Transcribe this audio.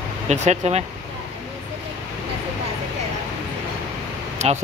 เป็นเซ็ตใช่ไหม ใช่ มีเซตเล็ก 80 บาท เซตใหญ่ 130 บาท เอา